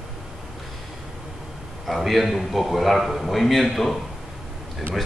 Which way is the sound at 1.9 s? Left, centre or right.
Centre.